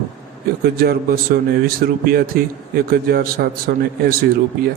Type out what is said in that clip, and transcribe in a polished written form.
1220 રૂપિયાથી 1780 રૂપિયા.